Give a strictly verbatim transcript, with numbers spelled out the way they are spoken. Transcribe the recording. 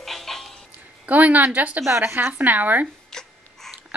Going on just about a half an hour.